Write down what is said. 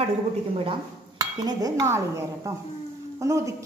കടുക് പൊട്ടിക്കുമ്പോൾ ഇടാം. പിന്നെ ഇത് നാളികേരം കേട്ടോ, ഒന്ന് ഒതുക്കി.